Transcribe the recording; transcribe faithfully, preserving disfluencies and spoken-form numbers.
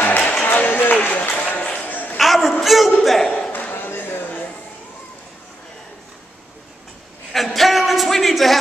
Hallelujah. I rebuke that. Hallelujah. And parents, we need to have